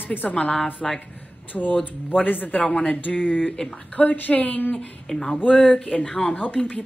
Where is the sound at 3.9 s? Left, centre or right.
Left.